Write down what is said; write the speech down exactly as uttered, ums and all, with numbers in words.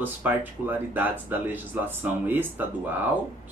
Particularidades da legislação estadual.